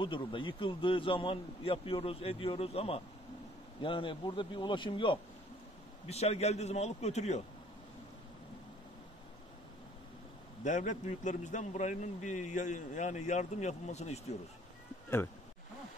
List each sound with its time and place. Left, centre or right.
0.0 s a man's voice: left
10.6 s a man's voice: left